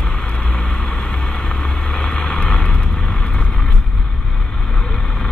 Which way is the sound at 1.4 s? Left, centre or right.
Centre.